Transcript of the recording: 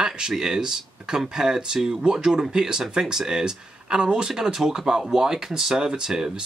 Actually is compared to what Jordan Peterson thinks it is, and I'm also going to talk about why conservatives